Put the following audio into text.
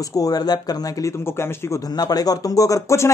उसको ओवरलैप करने के लिए तुमको केमिस्ट्री को धुनना पड़ेगा। और तुमको अगर कुछ नहीं।